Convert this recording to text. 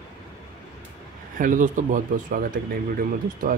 Hello दोस्तों, बहुत बहुत स्वागत है एक नई वीडियो में। दोस्तों आज।